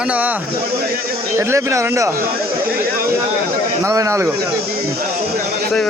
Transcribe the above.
ఎట్లా చెప్పినావు రెండు? 44. సో.